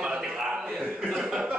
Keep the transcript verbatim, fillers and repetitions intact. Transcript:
Para te.